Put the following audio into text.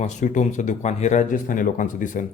Sweet होमचं दुकान हे राजस्थानी लोकांचं दिसन.